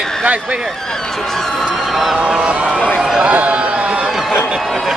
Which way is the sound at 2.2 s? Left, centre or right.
Right.